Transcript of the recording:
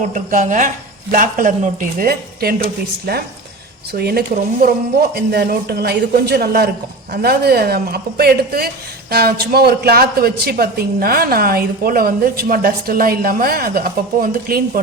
போட்டிருக்காங்க. Black colour note இது 10 ருபீஸில். ஸோ எனக்கு ரொம்ப ரொம்ப இந்த நோட்டுங்கள்லாம் இது கொஞ்சம் நல்லா இருக்கும். அதாவது நம்ம அப்பப்போ எடுத்து நான் சும்மா ஒரு கிளாத் வச்சு பார்த்தீங்கன்னா நான் இது போல் வந்து சும்மா டஸ்டெல்லாம் இல்லாமல் அது அப்பப்போ வந்து க்ளீன்.